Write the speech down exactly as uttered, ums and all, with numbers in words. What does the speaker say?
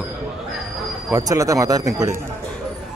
ವತ್ಸಲತೆ ಮಾತಾಡ್ತೀನಿ ಕೊಡಿ.